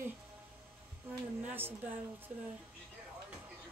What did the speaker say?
We're in a massive battle today.